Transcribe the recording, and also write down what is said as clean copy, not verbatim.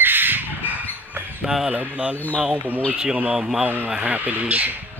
ដើរឥឡូវមកដល់នេះម៉ោង6ជាង ម៉ោងអាហារពេលល្ងាច។